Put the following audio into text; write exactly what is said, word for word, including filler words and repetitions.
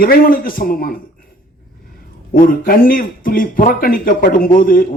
இறைவனுக்கு சமமானது. ஒரு கண்ணீர் துளி புறக்கணிக்கப்படும் போது.